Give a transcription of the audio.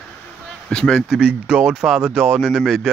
It's meant to be Godfather Don in the middle.